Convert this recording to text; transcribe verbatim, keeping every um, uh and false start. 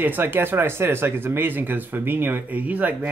It's like, that's what I said. It's like, it's amazing because Fabinho, he's like, man,